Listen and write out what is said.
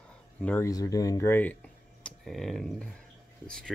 Nurries are doing great, and this tree.